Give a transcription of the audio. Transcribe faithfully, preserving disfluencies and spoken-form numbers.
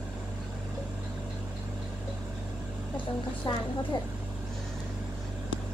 ก็สงสารเขาเถอะ